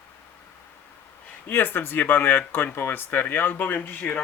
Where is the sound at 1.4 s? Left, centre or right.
Left.